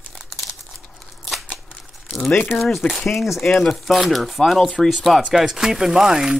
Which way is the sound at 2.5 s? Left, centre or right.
Centre.